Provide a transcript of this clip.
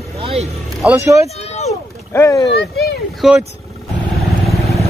Hoi. Alles goed? Hey. Goed.